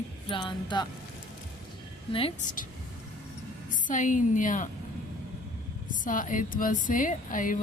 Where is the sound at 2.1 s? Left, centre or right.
Left.